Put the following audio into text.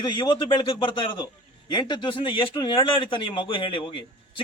ಇದು ಇವತ್ತು ಬೆಳಕಿಗೆ ಬರ್ತಾ ಇರೋದು. 8 ದಿವಸದಿಂದ ಎಷ್ಟು ನರಳಾಡಿತಾನೆ ಈ ಮಗು ಹೇಳಿ ಹೋಗಿ.